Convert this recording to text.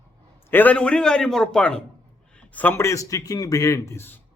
ഏതായാലും ഒരു കാര്യം ഉറപ്പാണ്, somebody sticking behind this.